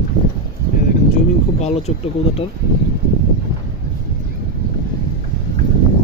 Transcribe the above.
দেখেন জুমিং খুব ভালো চোখটা কবুতরটার।